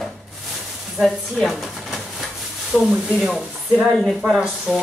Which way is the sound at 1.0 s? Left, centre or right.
Centre.